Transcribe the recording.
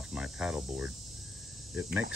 My paddleboard. It makes